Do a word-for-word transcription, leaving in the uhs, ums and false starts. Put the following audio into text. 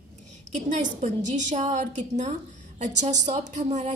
कितना स्पंजी सा और कितना अच्छा सॉफ्ट हमारा।